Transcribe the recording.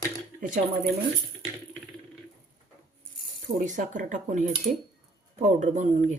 ह्याच्यामध्ये मी थोडी साखर टाकून ह्याची पावडर बनवून घेते.